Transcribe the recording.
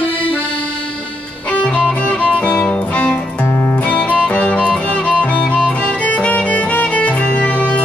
(no speech)